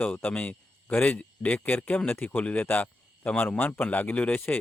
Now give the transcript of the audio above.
તો તમે ઘરે જ ડે કેર કેમ નથી ખોલી લેતા? તમારું મન પણ લાગેલું રહેશે.